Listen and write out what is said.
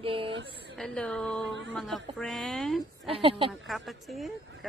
Hello, mga friends and mga kapatid.